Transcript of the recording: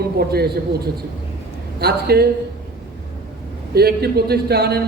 পর্যায়ে এসে পৌঁছেছে। আজকে এই একটি প্রতিষ্ঠানের।